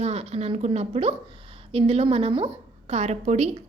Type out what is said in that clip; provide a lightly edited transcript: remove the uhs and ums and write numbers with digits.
అని అనుకున్నప్పుడు ఇందులో మనము కారపొడి,